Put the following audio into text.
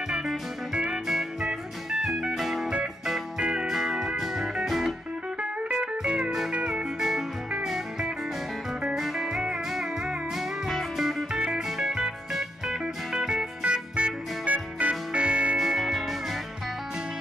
(no speech)